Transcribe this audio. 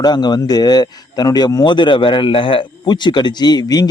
அங்கே வந்து தன்னுடைய மோதிர விரல்ல பூச்சி கடிச்சு வீங்கி.